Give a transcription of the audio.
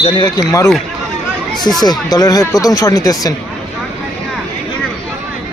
জানি রাখি মারু সিসে দলের হয়ে প্রথম শট নিতে এসছেন।